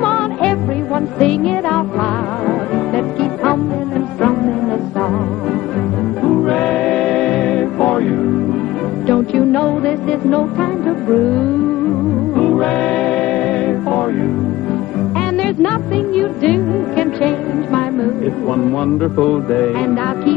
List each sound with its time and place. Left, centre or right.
0.0 s music: left
6.2 s music: left
12.4 s choir: left
15.3 s music: left